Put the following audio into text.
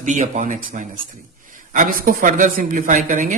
B upon x minus 3। अब इसको further simplify करेंगे।